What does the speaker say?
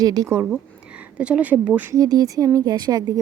Ready করব। তো চলো সে বসিয়ে দিয়েছি আমি গ্যাসে, একদিকে।